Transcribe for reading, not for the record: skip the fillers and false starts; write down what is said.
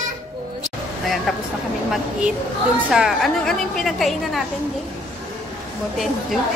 Ayan, tapos na kami mag-eat. Dun sa, ano yung pinagkainan natin, Jay? Mountain Dew.